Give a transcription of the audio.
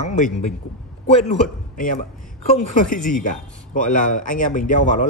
Mình cũng quên luôn anh em ạ, không có cái gì cả, gọi là anh em mình đeo vào nó.